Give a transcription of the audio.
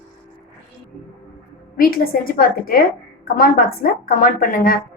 வீட்டில் செஞ்சு பார்த்துட்டு கமெண்ட் பாக்ஸில் கமெண்ட் பண்ணுங்கள்.